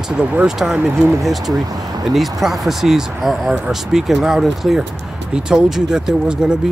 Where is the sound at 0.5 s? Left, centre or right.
Centre.